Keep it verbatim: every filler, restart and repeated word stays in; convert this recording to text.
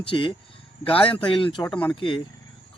నుంచి గాయం తగిలిన చోట మనకి.